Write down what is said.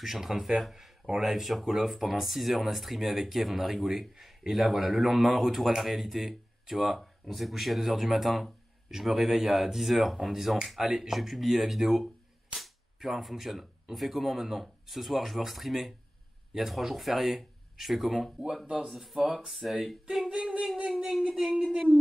Que je suis en train de faire en live sur Call of. Pendant 6 heures, on a streamé avec Kev, on a rigolé. Et là, voilà, le lendemain, retour à la réalité. Tu vois, on s'est couché à 2h du matin. Je me réveille à 10h en me disant, allez, je vais publier la vidéo. Plus rien fonctionne. On fait comment maintenant? Ce soir, je veux restreamer. Il y a 3 jours fériés. Je fais comment? What does the fox say? Ding ding ding ding ding ding ding.